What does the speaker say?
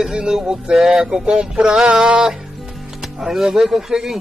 Ir no boteco comprar. Ainda bem que eu cheguei em